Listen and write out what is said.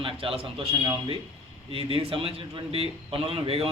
నాకు చాలా సంతోషంగా ఉంది. దీనికి సంబంధించినటువంటి పనులను వేగవంతం.